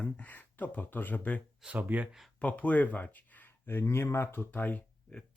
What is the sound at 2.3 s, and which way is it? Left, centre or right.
Speech, left.